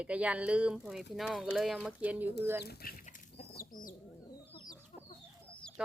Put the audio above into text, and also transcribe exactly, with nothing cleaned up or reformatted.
ก็ยันลืมพ่อแม่พี่น้องก็เลยเอามาเขียนอยู่เฮือน